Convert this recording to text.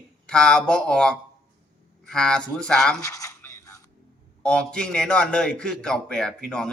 ถ้าบ่ออก503ออกจริงแน่นอนเลยคือ98พี่น้อง